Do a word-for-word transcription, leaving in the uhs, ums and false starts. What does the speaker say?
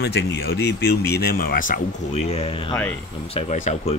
正如有啲錶面咧，咪話手繪嘅，係咁使鬼手繪。